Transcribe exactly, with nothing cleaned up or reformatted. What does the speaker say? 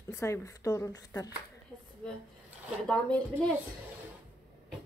نصايب الفطور ونفطر. نحس بعظامي البنات.